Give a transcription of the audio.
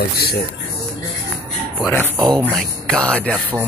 Shit. Boy, that, oh my God, that phone.